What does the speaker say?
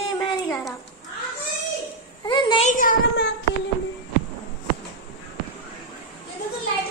नहीं, मैं नहीं जा रहा। अरे नहीं जा रहा मैं अकेले में।